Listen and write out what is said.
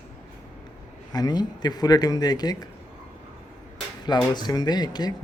आणि ते फुलं ठेवून दे एक एक, फ्लावर्स ठेवून दे एक एक.